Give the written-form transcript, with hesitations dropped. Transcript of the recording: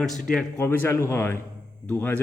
University act কবে চালু হয়? 2000।